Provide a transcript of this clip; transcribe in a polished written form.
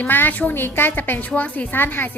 มากช่วงนี้ใกล้จะเป็นช่วง season high.